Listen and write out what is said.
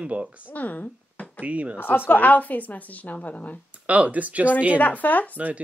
Inbox. The emails. I've got Alfie's message now, by the way. Oh, this just Do you want to do that first? No,